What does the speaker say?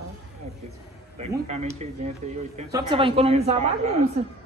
É, porque tecnicamente aí dentro aí 80 Só que você vai economizar a bagunça.